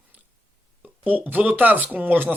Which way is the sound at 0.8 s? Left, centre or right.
Right.